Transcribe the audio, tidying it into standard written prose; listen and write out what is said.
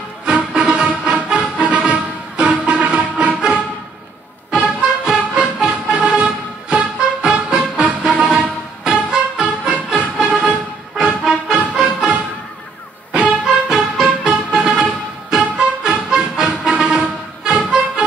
(no speech)